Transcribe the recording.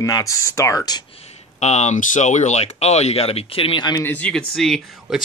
Not start. So we were like, oh, you got to be kidding me. I mean, as you could see, it's